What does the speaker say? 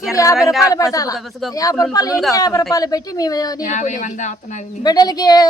50 రూపాయలు పెట్టాలి. 50 రూపాయలు, ఎన్ని 50 రూపాయలు పెట్టి మేము నీళ్ళు కొనేది? బిడ్డలకి.